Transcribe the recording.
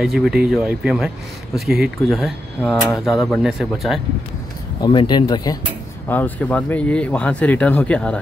IGBT जो IPM है उसकी हीट को जो है ज़्यादा बढ़ने से बचाएं और मेंटेन रखें। और उसके बाद में ये वहाँ से रिटर्न होके आ रहा है।